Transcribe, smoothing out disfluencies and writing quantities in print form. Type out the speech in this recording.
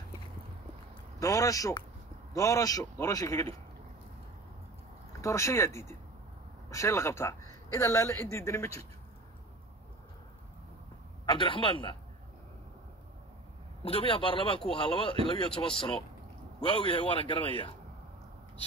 Doorasho, doorasho, doorashay kaga dhig. Doorasho yaa diiday? Doorashay la qabtaa, cid allaale cid diidani ma jirto. Cabdiraxmaanna guddoomiyaha baarlamaanku ahaa 12 sano, waa ogyahay, waana garanayaa.